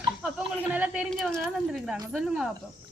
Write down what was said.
அப்போ உங்களுக்கு நல்லா தெரிஞ்சவங்க தான் வந்திருக்கிறாங்க. சொல்லுங்க அப்போ.